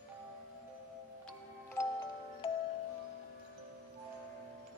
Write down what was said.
(no speech)